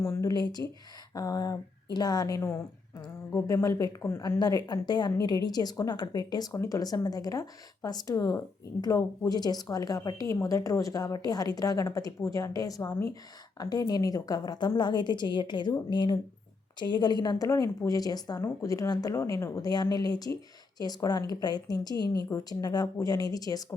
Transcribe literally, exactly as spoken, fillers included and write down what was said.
ముందు లేచి ఇలా నేను గొబ్బెమ్మలు పెట్టుకుని అన్న అంటే అన్నీ రెడీ చేసుకొని అక్కడ పెట్టేసుకొని తులసమ్మ దగ్గర ఫస్ట్ ఇంట్లో పూజ చేసుకోవాలి కాబట్టి, మొదటి రోజు కాబట్టి హరిద్రా గణపతి పూజ అంటే స్వామి అంటే నేను ఇది ఒక వ్రతం లాగైతే చేయట్లేదు, నేను చేయగలిగినంతలో నేను పూజ చేస్తాను, కుదిరినంతలో నేను ఉదయాన్నే లేచి చేసుకోవడానికి ప్రయత్నించి నీకు చిన్నగా పూజ అనేది చేసుకుంటాను.